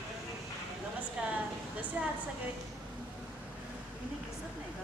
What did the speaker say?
नमस्कार, कसे आहात सगळे? मी नीट दिसत नाही का?